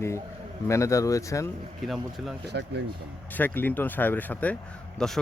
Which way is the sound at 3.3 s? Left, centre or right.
Centre.